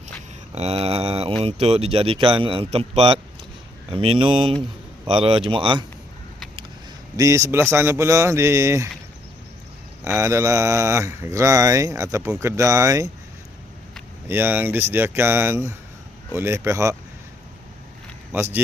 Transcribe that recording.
Untuk dijadikan tempat minum para jemaah. Di sebelah sana pula adalah gerai ataupun kedai yang disediakan oleh pihak masjid.